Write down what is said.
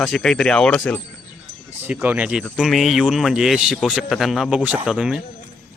अशी काहीतरी आवड असेल शिकवण्याची, तर तुम्ही येऊन म्हणजे शिकवू शकता त्यांना. बघू शकता तुम्ही.